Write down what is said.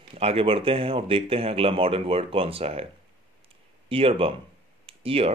आगे बढ़ते हैं और देखते हैं अगला मॉडर्न वर्ड कौन सा है। ईयरबम। ईयर।